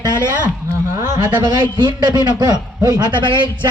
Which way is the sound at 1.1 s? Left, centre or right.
Right.